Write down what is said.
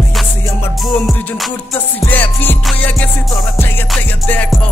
আছে আমার বোন, দুজন করতেছি র্যাপ, হিট হইয়া গেছে, তোরা চাইয়া চাইয়া দেখ।